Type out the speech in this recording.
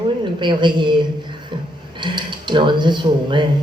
เปลวขยี นอนซะสูงเลย